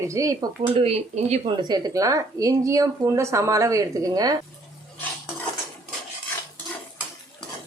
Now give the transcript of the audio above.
இப்போ பூண்டு, இஞ்சி பூண்டு சேர்த்துக்கலாம். இஞ்சியும் பூண்டும் சம அளவு எடுத்துக்கோங்க.